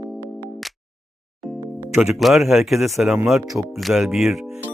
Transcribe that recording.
Çocuklar, herkese selamlar. Çok güzel bir